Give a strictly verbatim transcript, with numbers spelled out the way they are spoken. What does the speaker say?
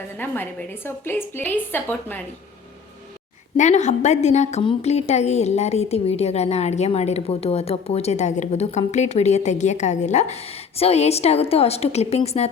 ಅದನ್ನು ಮರಿಬೇಡಿ. So please please support ಮಾಡಿ. ನಾನು ಹಬ್ಬದ ದಿನ ಕಂಪ್ಲೀಟಾಗಿ ಎಲ್ಲ ರೀತಿ ವೀಡಿಯೋಗಳನ್ನು, ಅಡುಗೆ ಮಾಡಿರ್ಬೋದು ಅಥವಾ ಪೂಜೆದಾಗಿರ್ಬೋದು, ಕಂಪ್ಲೀಟ್ ವಿಡಿಯೋ ತೆಗಿಯೋಕ್ಕಾಗಿಲ್ಲ. ಸೊ ಎಷ್ಟಾಗುತ್ತೋ ಅಷ್ಟು ಕ್ಲಿಪ್ಪಿಂಗ್ಸ್ನ.